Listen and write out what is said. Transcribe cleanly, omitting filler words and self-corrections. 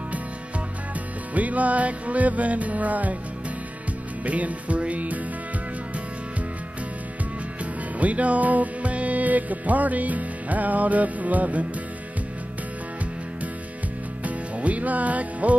'Cause we like living right and being free. And we don't make a party out of loving. We like